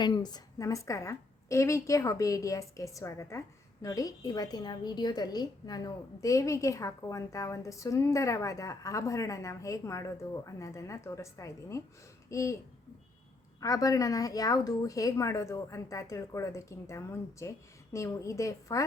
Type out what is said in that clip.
Friends, ನಮಸ್ಕಾರ. AVK hobby ಐಡಿಯಾಸ್ಗೆ ಸ್ವಾಗತ. ನೋಡಿ, ಇವತ್ತಿನ ವಿಡಿಯೋದಲ್ಲಿ ನಾನು ದೇವಿಗೆ ಹಾಕುವಂಥ ಒಂದು ಸುಂದರವಾದ ಆಭರಣನ ಹೇಗೆ ಮಾಡೋದು ಅನ್ನೋದನ್ನು ತೋರಿಸ್ತಾ ಇದ್ದೀನಿ. ಈ ಆಭರಣನ ಯಾವುದು, ಹೇಗೆ ಮಾಡೋದು ಅಂತ ತಿಳ್ಕೊಳ್ಳೋದಕ್ಕಿಂತ ಮುಂಚೆ ನೀವು ಇದೇ ಫಸ್ಟ್.